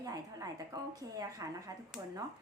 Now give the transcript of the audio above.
ใหญ่เท่าไหร่แต่ก็โอเคอะค่ะนะคะ ทุกคนเนาะ